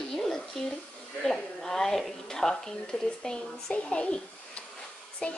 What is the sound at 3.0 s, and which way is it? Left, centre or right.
A child's voice, centre.